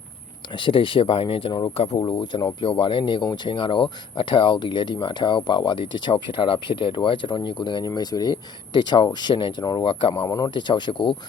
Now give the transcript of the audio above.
ရှစ်တိတ်ရှစ်ပိုင်းနဲ့ကျွန်တော်တို့ကတ်ဖို့လို့ကျွန်တော်ပြောပါတယ်နေကုန်ချင်းကတော့အထက်အောက်ဒီလဲဒီမှာအထက်အောက်ပါသွားဒီ16ဖြစ်ထားတာဖြစ်တဲ့အတွက်ကျွန်တော်ညီကိုသူငယ်ချင်းမိတ်ဆွေတွေ168နဲ့ကျွန်တော်တို့ကကတ်မှာပေါ့နော်168ကို။